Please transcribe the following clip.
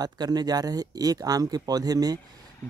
बात करने जा रहे हैं एक आम के पौधे में।